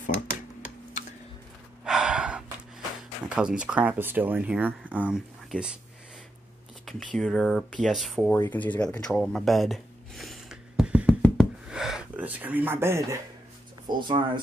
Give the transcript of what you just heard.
Fucked. My cousin's crap is still in here. I guess computer, PS4, you can see he's got the control of my bed. But this is gonna be my bed. It's a full size.